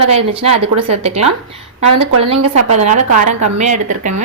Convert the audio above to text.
மிளகாய் இருந்துச்சுன்னா அது கூட சேர்த்துக்கலாம். நான் வந்து குழந்தைங்க சாப்பிட்றதுனால காரம் கம்மியாக எடுத்திருக்கேங்க.